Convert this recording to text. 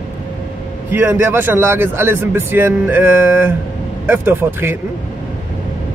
Hier in der Waschanlage ist alles ein bisschen öfter vertreten.